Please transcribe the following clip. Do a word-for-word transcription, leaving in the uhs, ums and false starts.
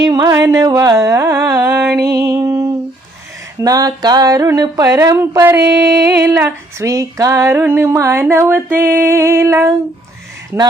मानवाणी. नाकारून परंपरेला, स्वीकारून मानवतेला. ना.